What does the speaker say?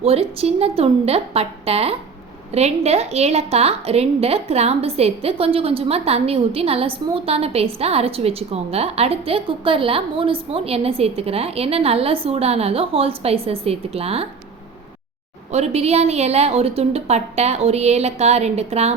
ஒரு சின்ன துண்டு பட்டை, 2 ஏலக்காய், 2 கிராம்பு சேர்த்து கொஞ்சம் கொஞ்சமாக தண்ணி ஊற்றி நல்லா ஸ்மூத்தான பேஸ்ட்டாக அரைச்சி வச்சுக்கோங்க. அடுத்து குக்கரில் 3 ஸ்பூன் எண்ணெய் சேர்த்துக்கிறேன். எண்ணெய் நல்லா சூடானதும் ஹோல் ஸ்பைசஸ் சேர்த்துக்கலாம். ஒரு பிரியாணி இலை, ஒரு துண்டு பட்டை, ஒரு ஏலக்காய், 2 கிராம்பு.